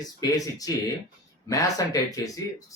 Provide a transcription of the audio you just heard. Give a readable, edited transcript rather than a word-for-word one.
Space ఇచ్చి maths అని type చేసి.